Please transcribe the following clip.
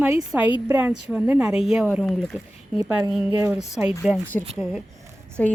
மாதிரி side branch வந்து நிறைய வரும் உங்களுக்கு. இங்கே பாருங்கள், இங்கே ஒரு சைட் பிரான்ச் இருக்குது. ஸோ.